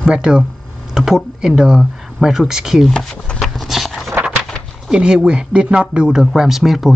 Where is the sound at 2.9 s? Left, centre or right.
Centre.